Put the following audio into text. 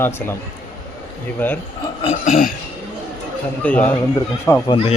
அருணாச்சலம். இவர் தந்தையார் வந்திருக்கோம். வந்து.